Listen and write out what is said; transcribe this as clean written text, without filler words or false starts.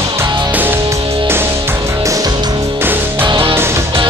(no speech)